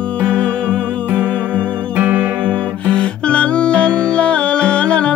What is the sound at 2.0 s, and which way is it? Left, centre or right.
Music, right.